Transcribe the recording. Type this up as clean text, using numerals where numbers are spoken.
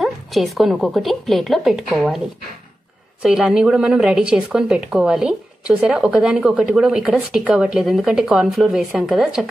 చేసుకొని ఒక్కొక్కటి ప్లేట్లో పెట్టుకోవాలి. సో ఇలా అన్నీ కూడా మనం రెడీ చేసుకొని పెట్టుకోవాలి. చూసారా, ఒకదానికి ఒకటి కూడా ఇక్కడ స్టిక్ అవ్వట్లేదు, ఎందుకంటే కార్న్ఫ్లోర్ వేసాం కదా.